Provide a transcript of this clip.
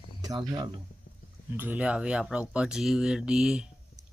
ચાલશે આટલું. જોઈ લે, હવે આપણા ઉપર જીવ વેર દઈએ.